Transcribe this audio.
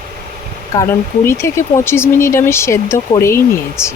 কারণ 20 থেকে 25 মিনিট আমি সেদ্ধ করেই নিয়েছি।